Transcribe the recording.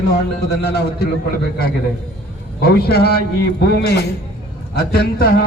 ಅನ್ನೋದನ್ನ ನಾವು ತಿಳ್ಕೊಳ್ಬೇಕಾಗಿದೆ. ಬಹುಶಃ ಈ ಭೂಮಿ ಅತ್ಯಂತ.